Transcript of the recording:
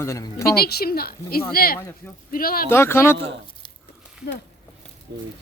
Döneminde. Tamam. Bir de şimdi Şimdi bunu izle. antrenman yapıyor. Birol abi. Daha kanat.